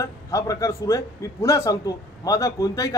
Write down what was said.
हा प्रकार सुरू आहे. मी पुन्हा सांगतो, माझा कोणत्याही